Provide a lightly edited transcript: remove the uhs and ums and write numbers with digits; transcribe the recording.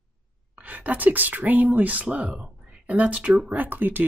That's extremely slow, and that's directly due